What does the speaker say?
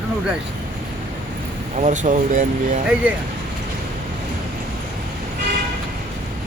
উঠাইস। আমার সহ উড়েন মিয়া। এই যে।